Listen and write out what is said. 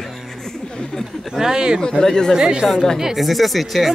Urageza kuri kangahe? Izi se si 9.